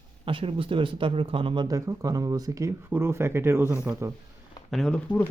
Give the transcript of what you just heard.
আশা করি বুঝতে পেরেছো। তারপরে খ নম্বর দেখো, খ নম্বর বলছে কি পুরো প্যাকেটের ওজন কত, মানে হলো পুরো।